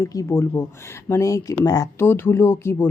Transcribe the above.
কি বলবো, মানে এত ধুলো কি বলবো।